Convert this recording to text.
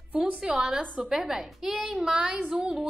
Funciona super bem. E em mais um look